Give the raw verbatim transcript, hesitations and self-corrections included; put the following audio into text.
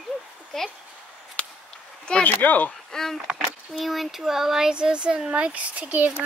Okay. Where'd you go? Um, we went to Eliza's and Mike's to give.